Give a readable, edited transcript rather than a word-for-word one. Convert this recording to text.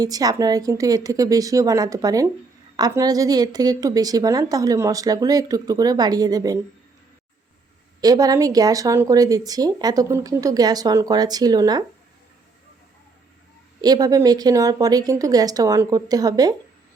নিচ্ছি, আপনারা কিন্তু এর থেকে বেশিও বানাতে পারেন। আপনারা যদি এর থেকে একটু বেশি বানান তাহলে মশলাগুলো একটু একটু করে বাড়িয়ে দেবেন। এবার আমি গ্যাস অন করে দিচ্ছি। এতক্ষণ কিন্তু গ্যাস অন করা ছিল না। এভাবে মেখে নেওয়ার পরেই কিন্তু গ্যাসটা অন করতে হবে।